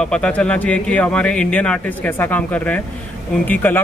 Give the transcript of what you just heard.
पता चलना चाहिए कि हमारे इंडियन आर्टिस्ट कैसा काम कर रहे हैं, उनकी कला।